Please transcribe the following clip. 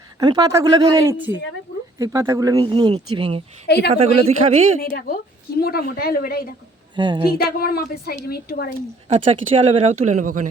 আমি পাতাগুলো ভেঙে নিচ্ছি, এই পাতাগুলো আমি নিয়ে নিচ্ছি ভেঙে। এই পাতাগুলো তুই খাবি? এই দেখো কি মোটা মোটা অ্যালোভেরা, এই দেখো। হ্যাঁ। ঠিক দেখো আমার মাপের সাইজ, আমি একটু বাড়াইনি। আচ্ছা, কিছু অ্যালোভেরাও তুলে নেবো ওখানে।